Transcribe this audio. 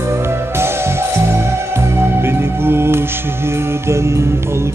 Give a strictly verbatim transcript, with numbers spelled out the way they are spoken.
Beni bu şehirden al.